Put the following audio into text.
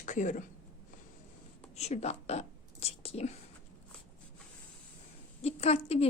Çıkıyorum. Şuradan da çekeyim. Dikkatli bir